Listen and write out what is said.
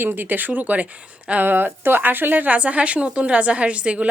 দিতে শুরু করে। তো আসলে রাজাহাঁস, নতুন রাজাহাঁস যেগুলো।